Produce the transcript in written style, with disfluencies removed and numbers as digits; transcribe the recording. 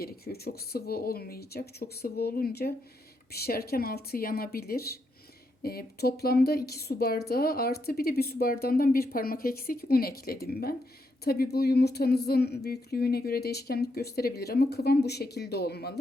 Gerekiyor. Çok sıvı olmayacak. Çok sıvı olunca pişerken altı yanabilir. Toplamda 2 su bardağı artı bir de bir su bardağından bir parmak eksik un ekledim ben. Tabi bu yumurtanızın büyüklüğüne göre değişkenlik gösterebilir ama kıvam bu şekilde olmalı.